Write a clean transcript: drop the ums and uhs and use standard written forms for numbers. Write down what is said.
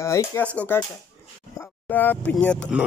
Ay, qué asco, caca. La piñata. No.